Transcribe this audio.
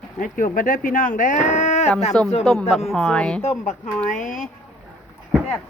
มาจูบมาเด้อพี่น้องเด้อ ตำส้มต้มบักหอย ต้มบักหอยแซ่บ